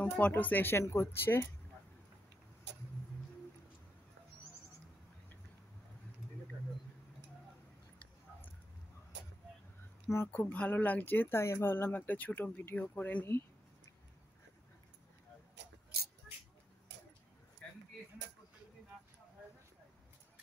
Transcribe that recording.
Photo session করছে। আমার খুব ভালো লাগছে, তাই ভাবলাম একটা ছোট ভিডিও করে নিই।